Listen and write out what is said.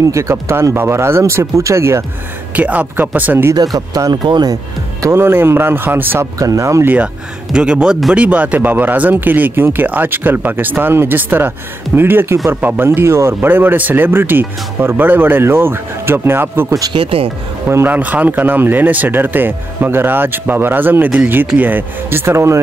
के कप्तान बाबर आज़म से पूछा गया कि आपका पसंदीदा कप्तान कौन है, तो उन्होंने इमरान खान साहब का नाम लिया, जो कि बहुत बड़ी बात है बाबर आज़म के लिए, क्योंकि आजकल पाकिस्तान में जिस तरह मीडिया के ऊपर पाबंदी और बड़े बड़े सेलिब्रिटी और बड़े बड़े लोग जो अपने आप को कुछ कहते हैं वो इमरान खान का नाम लेने से डरते हैं, मगर आज बाबर आज़म ने दिल जीत लिया है। जिस तरह उन्होंने।